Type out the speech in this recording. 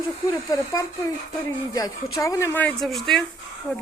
Вже кури перепаркують, переїдять. Хоча вони мають завжди, от.